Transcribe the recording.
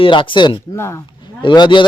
রাখছেন? না। এগুলো দিয়ে।